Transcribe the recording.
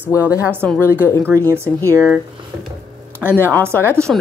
Well. They have some really good ingredients in here. And then also I got this from